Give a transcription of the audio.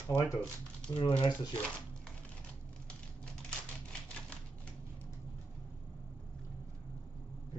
I like those. Those are really nice this year.